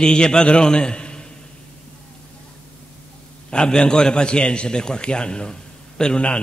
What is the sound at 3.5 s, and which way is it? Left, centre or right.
A man's voice, left.